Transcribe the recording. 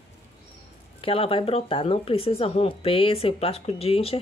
Que ela vai brotar. Não precisa romper seu plástico de enxertia.